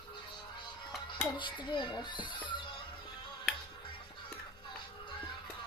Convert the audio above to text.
Karıştırıyoruz.